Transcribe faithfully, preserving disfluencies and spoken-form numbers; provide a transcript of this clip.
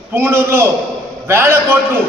పుంగనూరులో వేల కోట్లు.